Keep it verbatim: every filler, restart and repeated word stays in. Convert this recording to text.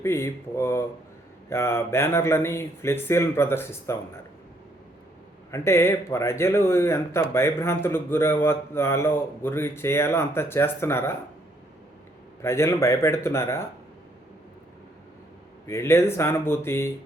బ్యానర్లని, ఫ్లెక్సీలను ప్రదర్శిస్తూ ఉన్నారు. అంటే ప్రజలు ఎంత భయభ్రాంతులకు గురవ్వాలో, గురి చేయాలో అంత చేస్తున్నారా? ప్రజలను భయపెడుతున్నారా? వెళ్ళేది సానుభూతి.